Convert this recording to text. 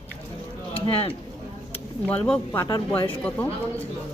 হ্যাঁ, বলবো পাটার বয়স কত?